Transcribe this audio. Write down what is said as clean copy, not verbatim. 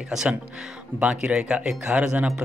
छन्। बाँकी रहेका 11 जना।